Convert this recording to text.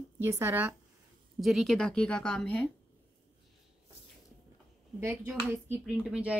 ये सारा जरी के धागे का काम है। बैक जो है इसकी प्रिंट में जाएगी।